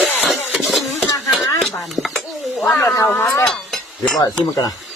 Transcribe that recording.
ฮ่าฮ่าบาน หอมแล้วเท่าหอมแล้ว เรียบร้อยซิมันกันนะ